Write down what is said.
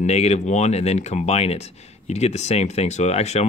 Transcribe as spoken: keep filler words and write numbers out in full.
Negative one and then combine it. You'd get the same thing. So actually, I'm